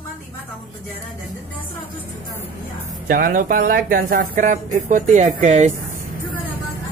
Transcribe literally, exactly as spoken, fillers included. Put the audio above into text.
Lima tahun penjara dan denda seratus juta rupiah. Jangan lupa like dan subscribe, ikuti ya guys. Juga dapat.